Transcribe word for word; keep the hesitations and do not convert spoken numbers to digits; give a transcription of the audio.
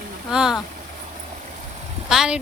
ఆ. కానీ.